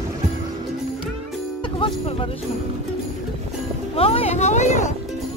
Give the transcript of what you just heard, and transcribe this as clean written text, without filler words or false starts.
Mama, how are you?